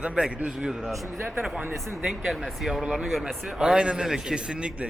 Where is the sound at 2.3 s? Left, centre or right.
Centre; by 4.8 s right.